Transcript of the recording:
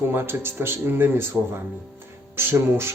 Tłumaczyć też innymi słowami. Przymusza.